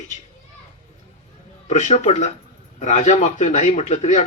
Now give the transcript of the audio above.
प्रश्न पडला, राजा मागतोय, नाही म्हटलं तरी.